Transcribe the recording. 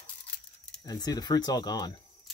And see, the fruit's all gone.